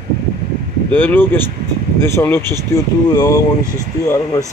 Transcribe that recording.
This one looks steel too. The other one is steel. I don't know.